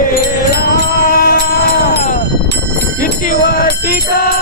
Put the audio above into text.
किती वाटिका.